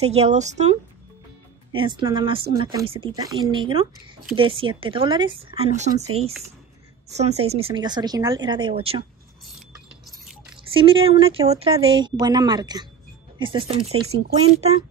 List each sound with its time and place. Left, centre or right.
0.0 s speech: right
7.2 s speech: right
10.7 s speech: centre